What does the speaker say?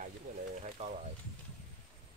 Dính cái này hai con rồi.